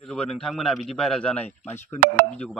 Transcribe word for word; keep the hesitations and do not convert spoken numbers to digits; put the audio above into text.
लोगोफोर, नोंथांमोना बिदि भाइरेल जानाय मानसिफोरनि भिडिअखौ।